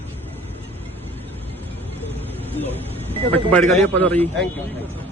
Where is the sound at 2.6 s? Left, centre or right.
Centre.